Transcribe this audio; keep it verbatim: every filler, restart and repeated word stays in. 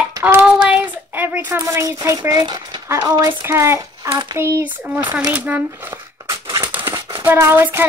Always, every time when I use paper, I always cut out these unless I need them. But I always cut